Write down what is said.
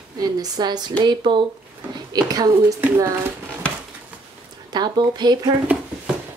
And the size label. It comes with the double paper.